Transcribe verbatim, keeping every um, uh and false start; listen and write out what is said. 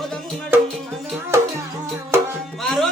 పోతమున్నాడు. వారు.